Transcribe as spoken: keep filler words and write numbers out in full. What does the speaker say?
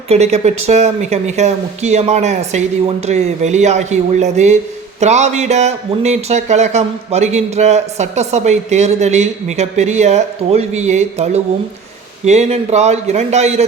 கிடைக்கப்பெற்ற மிக மிக முக்கியமான செய்தி ஒன்று வெளியாகி உள்ளது. திராவிட முன்னேற்றக் கழகம் வருகின்ற சட்டசபை தேர்தலில் மிகப்பெரிய தோல்வியை தழுவும். ஏனென்றால் இரண்டாயிரத்தி.